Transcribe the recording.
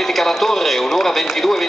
La Torre, un'ora 22.